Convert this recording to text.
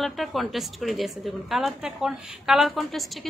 কালারটা কন্ট্রাস্ট করে দিয়েছে। দেখুন কালার কন্ট্রাস্টটা।